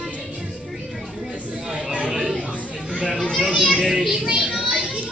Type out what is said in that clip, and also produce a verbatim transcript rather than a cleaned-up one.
All right, combatants don't engage.